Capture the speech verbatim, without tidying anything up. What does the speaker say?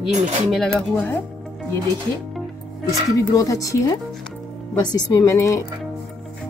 ये मिट्टी में लगा हुआ है, ये देखिए इसकी भी ग्रोथ अच्छी है। बस इसमें मैंने।